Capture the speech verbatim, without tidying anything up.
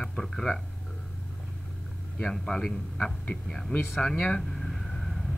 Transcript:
Bergerak yang paling update-nya. Misalnya.